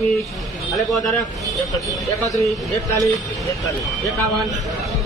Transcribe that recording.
અલે 31, 41, 51.